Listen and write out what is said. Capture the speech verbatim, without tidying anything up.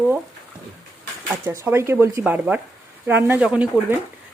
আচ্ছা, সবাইকে বলছি বারবার, রান্না যখনই করবেন।